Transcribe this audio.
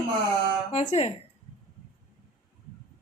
আছে।